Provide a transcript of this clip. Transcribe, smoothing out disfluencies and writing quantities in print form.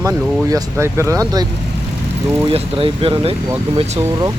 Man, luya sa driver na drive. Luya sa driver na eh. Huwag may tsuro.